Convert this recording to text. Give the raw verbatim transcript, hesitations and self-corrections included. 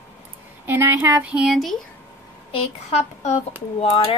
And I have handy a cup of water.